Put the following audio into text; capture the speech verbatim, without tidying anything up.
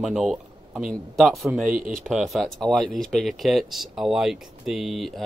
I mean, that for me is perfect. I like these bigger kits. I like the